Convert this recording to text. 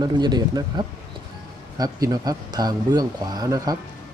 อดุลยเดชนะครับ ครับพินพักทางเบื้องขวานะครับ